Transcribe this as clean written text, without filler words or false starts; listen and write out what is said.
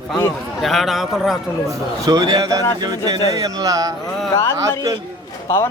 ఏడ అవతల రాష్ట్రంలో ఉంది. సోనియా గాంధీ చెబితేనే ఇలా. కాదు మరి పవన్.